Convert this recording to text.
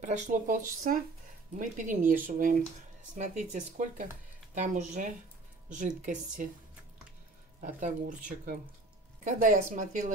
Прошло полчаса, мы перемешиваем. Смотрите, сколько там уже жидкости от огурчиков. Когда я смотрела